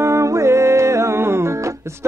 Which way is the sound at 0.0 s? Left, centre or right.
Right.